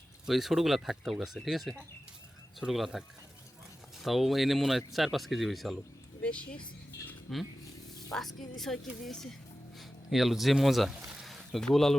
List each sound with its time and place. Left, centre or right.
0.3 s speech: centre
4.0 s speech: centre
6.2 s speech: centre
7.3 s speech: centre